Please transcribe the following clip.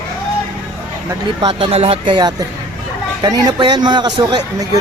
Naglipatan na lahat kay ate. Kanina pa yan mga kasuki. Medyo